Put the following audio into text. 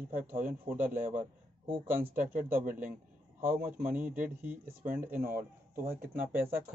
5,000 for the labour who constructed the building. How much money did he spend in all? तो वह कितना पैसा।